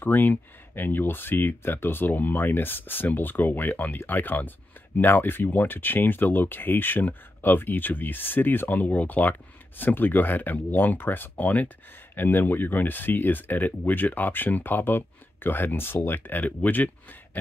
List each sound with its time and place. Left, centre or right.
0.0 s speech: left